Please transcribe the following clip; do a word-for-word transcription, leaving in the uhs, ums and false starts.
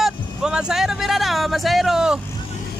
Pamasahero birada, pamasahero.